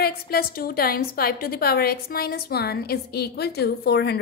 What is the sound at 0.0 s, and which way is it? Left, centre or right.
A woman's voice, left.